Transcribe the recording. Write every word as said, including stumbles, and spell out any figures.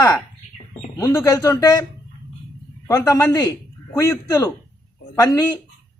ముందుకెళ్తుంటే కొంతమంది కుయుక్తులు పన్ని.